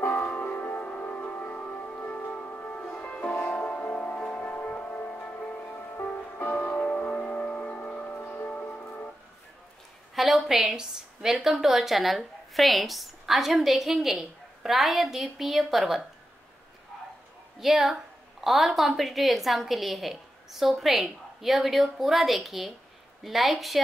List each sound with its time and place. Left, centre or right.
0.2 s music: left
0.5 s music: left
0.7 s music: left
5.6 s music: left
8.1 s music: left
10.1 s a woman's voice: centre
17.6 s a woman's voice: centre